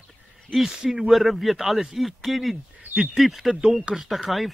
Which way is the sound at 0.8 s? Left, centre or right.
Centre.